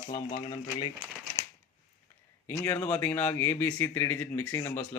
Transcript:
பார்க்கலாம் வாங்க நண்பர்களே. இங்கேருந்து பார்த்தீங்கன்னா ABC 3 digit mixing நம்பர்ஸில்.